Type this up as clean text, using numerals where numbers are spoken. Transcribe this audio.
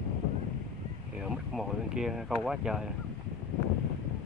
Thì mít mồi bên kia câu quá trời.